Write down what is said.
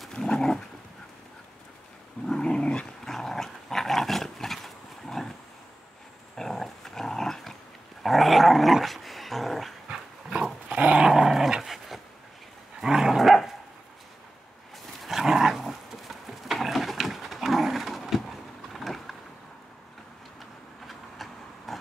(no speech)